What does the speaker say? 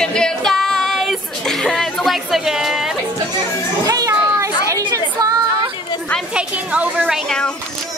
Guys, it's Alexa again. Hey y'all, it's Agent Slaw. I'm taking over right now.